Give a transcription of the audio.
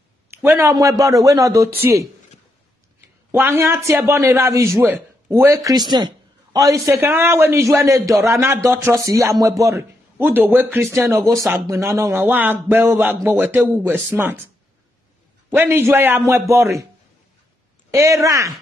Wẹ ne ọ mu ẹbọ rre, wẹ ne ọ do tie. Wa khian tie ẹbọ ne erha vbe iyuẹ, wẹ Christian. Ọ i sẹ kẹ na wẹ ne iyuẹ ne dọra na adulteress ya mu ẹbọ rre. U do wẹ Christian ọghe Osa gbinna ne ọmwa, wa gbe ẹre vbe agbọn, wẹ te wu wẹ smart. Wẹ ne iyuẹ ya mu ẹbọ rre. Erha.